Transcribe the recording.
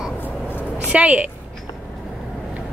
Say it.